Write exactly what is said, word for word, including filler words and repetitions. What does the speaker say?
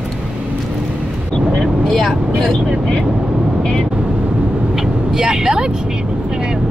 Ja. Ja, welk?